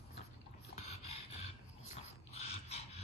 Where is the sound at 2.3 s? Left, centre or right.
Centre.